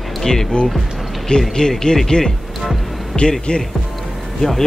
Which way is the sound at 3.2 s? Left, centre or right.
Left.